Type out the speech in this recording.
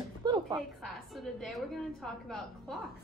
Little clock. Okay, class, so today we're going to talk about clocks.